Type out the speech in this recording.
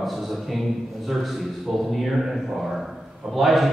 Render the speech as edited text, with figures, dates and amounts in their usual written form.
Of King Xerxes, both near and far, obliging